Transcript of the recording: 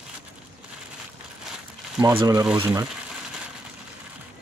Malzemeler orijinal.